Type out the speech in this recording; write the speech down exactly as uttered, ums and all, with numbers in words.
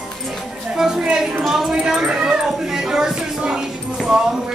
Folks, we're gonna have you come all the way down, then we'll open that door, so we need you to move all the way.